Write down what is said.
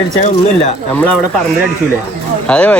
അടിച്ചാൽ ഒന്നുമില്ല, നമ്മളവിടെ പറമ്പിൽ അടിച്ചൂലേ. അതേ.